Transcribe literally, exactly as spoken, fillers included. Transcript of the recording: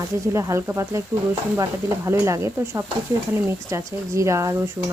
মাছের ঝোলে হালকা পাতলা একটু রসুন বাটা দিলে ভালোই লাগে। তো সব কিছু এখানে মিক্সড আছে, জিরা, রসুন।